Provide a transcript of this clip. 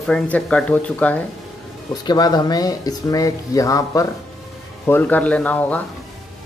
Friends ये cut हो चुका है। उसके बाद हमें इसमें एक यहाँ पर होल कर लेना होगा।